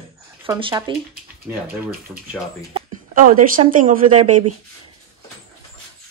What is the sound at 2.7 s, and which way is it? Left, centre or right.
Speech, right.